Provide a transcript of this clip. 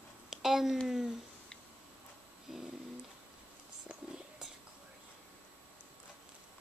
And submit.